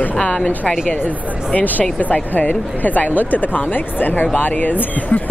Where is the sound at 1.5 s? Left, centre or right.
Left.